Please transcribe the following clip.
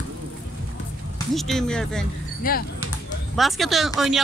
Hiç duymuyor beni. Ne? Basket oynayalım.